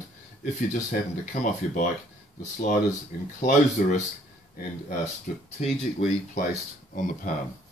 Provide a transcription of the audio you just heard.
If you just happen to come off your bike, the sliders enclose the wrist and are strategically placed on the palm.